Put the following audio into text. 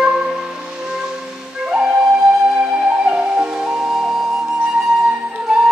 (no speech)